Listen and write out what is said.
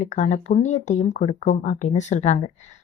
புண்ணியத்தையும் கொடுக்கும் அப்படின்னு சொல்றாங்க.